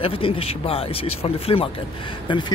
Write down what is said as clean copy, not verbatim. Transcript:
Everything that she buys is from the flea market. Then if you